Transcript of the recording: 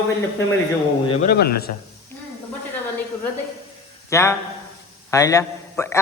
એટલે ફેમિલી જેવું હોવું જોઈએ, બરાબર ને સર? તો બટેટામાં નીકળ્યું હૃદય. ક્યાં? હાલ્યા.